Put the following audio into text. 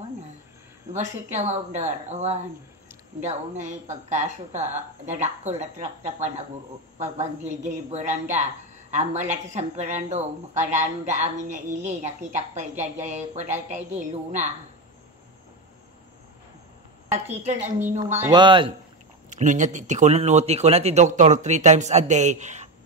Na. Basit lang order, awan. Daw na pagkaso ta dadakkel a truck ta pagdildeliberaran da. Ama la ti San Fernando, makadano da amin nga ili, nakitak pay daydiay kua dayta idi, Luna. Kita na minuma. Wen. No nia ti kuna ti doktor, three times a day,